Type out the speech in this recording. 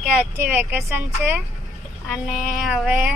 કે આજથી વેકેશન છે અને હવે.